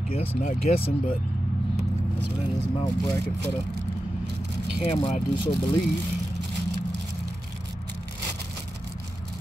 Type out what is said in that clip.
Guess, not guessing, but that's what that is, mount bracket for the camera, I do so believe.